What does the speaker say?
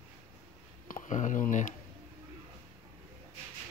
Mở luôn nè.